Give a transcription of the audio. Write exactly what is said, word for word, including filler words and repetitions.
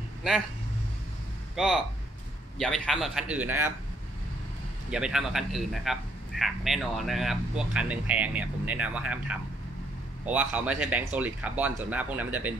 นะ ก็ อย่าไปทำกับคันอื่นนะครับ อย่าไปทำกับคันอื่นนะครับ หักแน่นอนนะครับ พวกคันแพงๆเนี่ยผมแนะนำว่าห้ามทำ เพราะว่าเขาไม่ใช่ blank solid carbon ส่วนมากพวกนั้นมันจะเป็น